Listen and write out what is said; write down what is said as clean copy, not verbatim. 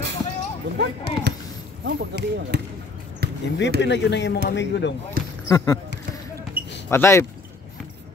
Buntag. Ano paggabi yun? MVP na gyud ang imong amigo dong. Patay.